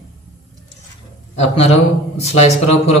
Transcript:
আপনারাও স্লাইস করার পর।